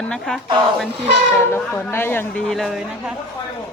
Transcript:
นะคะ ก็เป็นที่หลบแดดหลบฝนได้อย่างดีเลยนะคะ